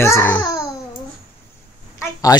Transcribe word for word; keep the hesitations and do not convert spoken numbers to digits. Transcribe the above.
हंस रही हो। आज।